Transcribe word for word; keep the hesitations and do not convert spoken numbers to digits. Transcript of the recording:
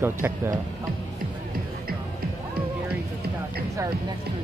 Go check the. Gary just got, these are next to.